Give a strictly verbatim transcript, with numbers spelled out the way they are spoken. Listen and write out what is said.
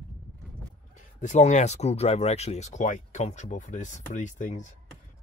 This long ass screwdriver actually is quite comfortable for this, for these things.